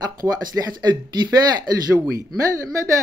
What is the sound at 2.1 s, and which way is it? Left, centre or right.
Speech, right.